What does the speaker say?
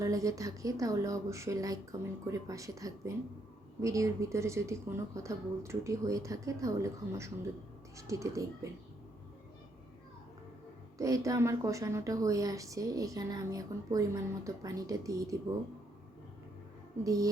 লেগে থাকে তাহলে অবশ্যই লাইক কমেন্ট করে পাশে থাকবেন। ভিডিওর ভিতরে যদি কোনো কথা ভুল ত্রুটি হয়ে থাকে তাহলে ক্ষমা সুন্দর দৃষ্টিতে দেখবেন। তো এই তো আমার কষানোটা হয়ে আসছে। এখানে আমি এখন পরিমাণ মতো পানিটা দিয়ে দিব। দিয়ে।